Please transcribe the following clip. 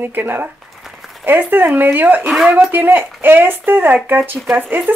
Ni que nada. Este de en medio y luego tiene este de acá, chicas. Este